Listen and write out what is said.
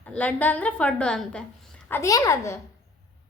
ಲಡ್ಡು ಅಂದರೆ ಪಡ್ಡು ಅಂತ. ಅದೇನದು?